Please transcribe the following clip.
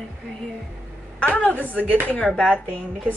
Right here. I don't know if this is a good thing or a bad thing because